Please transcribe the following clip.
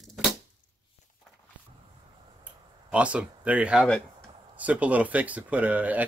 Awesome. There you have it. Simple little fix to put a